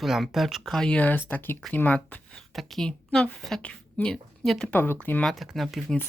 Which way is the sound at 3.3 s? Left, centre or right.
Centre.